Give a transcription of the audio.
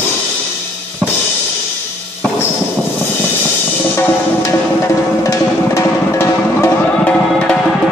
(no speech)